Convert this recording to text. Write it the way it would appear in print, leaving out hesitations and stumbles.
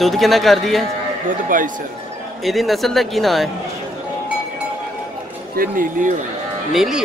ددھ کنا کردی اے؟ ددھ 22 سیر۔ ایہدی نسل دا کی ناں اے؟ ایہہ نیلی ہونی۔ نیلی۔